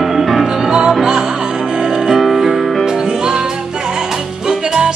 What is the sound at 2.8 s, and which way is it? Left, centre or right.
Music, right.